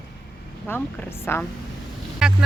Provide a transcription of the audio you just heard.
Вам краса. Так.